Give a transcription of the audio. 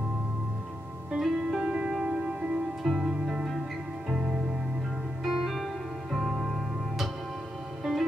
(no speech)